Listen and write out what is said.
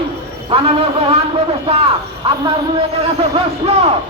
মাননীয় প্রধান উপদেষ্টা, আপনার বিবেকের কাছে প্রশ্ন।